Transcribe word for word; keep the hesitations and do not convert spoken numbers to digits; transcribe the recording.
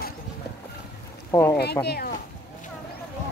พ่อออกไป หายใจออก